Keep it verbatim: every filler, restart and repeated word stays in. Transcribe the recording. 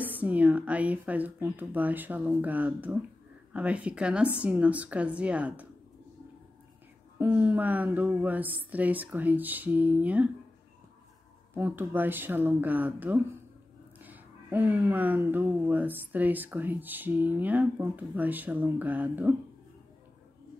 Assim, ó, aí faz o ponto baixo alongado, aí vai ficando assim nosso caseado. Uma, duas, três correntinhas, ponto baixo alongado. Uma, duas, três correntinhas, ponto baixo alongado.